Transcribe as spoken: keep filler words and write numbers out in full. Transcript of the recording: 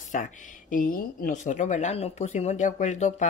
Y nosotros, ¿verdad? Nos pusimos de acuerdo para